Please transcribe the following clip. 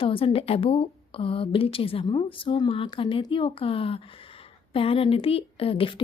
Above bill చేసాము. So మాకు అనేది ఒక ప్యాన్ అనేది గిఫ్ట్.